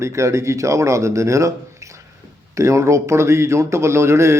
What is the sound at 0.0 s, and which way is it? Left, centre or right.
Speech, right.